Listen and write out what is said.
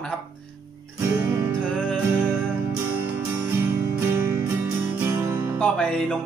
นะครับ ถึงเธอ ก็ไปลง